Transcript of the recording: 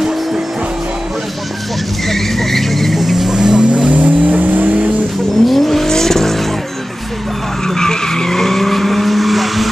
Bust their guns. Real motherfuckers never trust niggas, but we trust our guns. Get money is the code of the streets. Live by it, and they say the hotter the bullets, the colder the streets. Like.